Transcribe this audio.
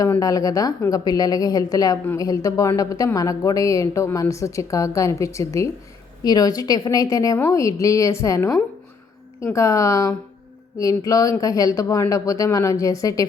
ఉండాలి కదా. ఇంకా పిల్లలకి హెల్త్ బాగుండకపోతే మనకు కూడా ఏంటో మనసు చికాకుగా అనిపించిద్ది. ఈరోజు టిఫిన్ అయితేనేమో ఇడ్లీ చేశాను. ఇంకా ఇంట్లో ఇంకా హెల్త్ బాగుండకపోతే మనం చేసే టిఫిన్.